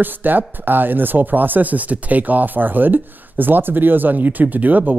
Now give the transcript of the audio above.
First step in this whole process is to take off our hood. There's lots of videos on YouTube to do it, but